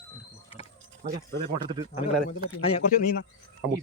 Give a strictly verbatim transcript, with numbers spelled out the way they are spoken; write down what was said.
വെറുതെ ഫോട്ടോ എടുത്തിട്ട് സമയം കളയാതെ. ആ, കുറച്ച് നീ.